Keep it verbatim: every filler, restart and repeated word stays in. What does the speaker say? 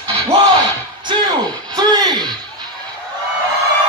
One, two, three.